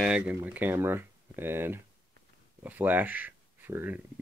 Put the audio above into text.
And my camera and a flash for